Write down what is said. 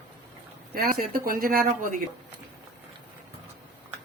தேங்காய் சேர்த்து கொஞ்ச நேரம் கொதிக்கணும்.